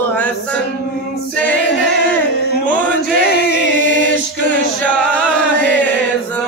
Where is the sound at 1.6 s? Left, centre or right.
Left.